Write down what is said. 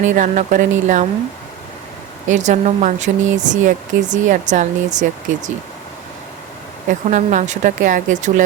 রান্না করে নিলাম। এর জন্য মাংস নিয়েছি 1 কেজি আর চাল নিয়েছি 1 কেজি। এখন আমি মাংসটাকে আগে চুলায়।